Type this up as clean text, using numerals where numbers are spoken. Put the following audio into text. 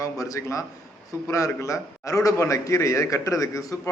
பறிச்சுக்கலாம். சூப்பராக இருக்குல்ல? அறுவடை பண்ண கீரையை கட்டுறதுக்கு சூப்பரான.